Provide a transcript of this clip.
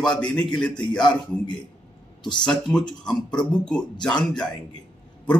देने के लिए तैयार होंगे तो सचमुच हम प्रभु को जान जाएंगे। प्रभु।